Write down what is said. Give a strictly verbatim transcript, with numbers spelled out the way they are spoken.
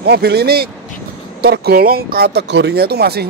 Mobil ini tergolong kategorinya itu masih